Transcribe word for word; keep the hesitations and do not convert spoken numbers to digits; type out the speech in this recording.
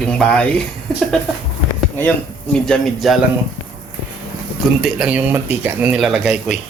Yung bahay. Ngayon, medya-medya lang. Kunti lang yung mantika na nilalagay ko eh.